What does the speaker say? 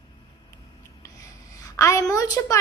I am also part